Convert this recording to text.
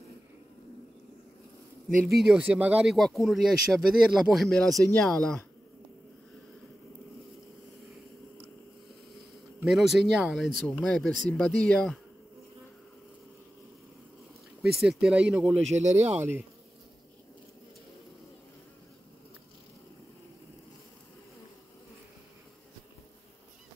Nel video, se magari qualcuno riesce a vederla, poi me la segnala. Me lo segnala, insomma, per simpatia. Questo è il telaino con le celle reali.